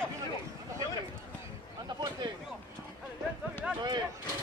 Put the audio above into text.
Anda fuerte. Eso es.